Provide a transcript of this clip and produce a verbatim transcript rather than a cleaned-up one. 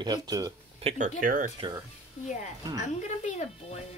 We have to pick our character. Yeah, hmm. I'm gonna be the boy.